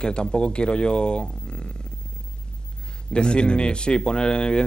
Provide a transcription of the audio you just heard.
Que tampoco quiero yo decir ni sí, poner en evidencia.